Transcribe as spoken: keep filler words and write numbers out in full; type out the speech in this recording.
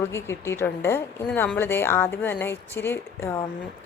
കിട്ടിയിട്ടുണ്ട്. ഇനി നമ്മളിതേ ആദ്യമേ തന്നെ ഇച്ചിരി.